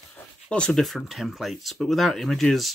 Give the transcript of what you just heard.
Lots of different templates, but without images,